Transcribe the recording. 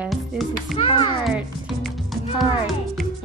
This is heart. Heart.